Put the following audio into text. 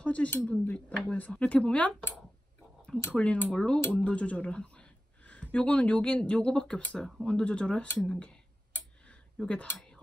터지신 분도 있다고 해서 이렇게 보면 돌리는 걸로 온도 조절을 하는 거예요. 요거는 요거밖에 없어요. 온도 조절을 할 수 있는 게. 요게 다예요.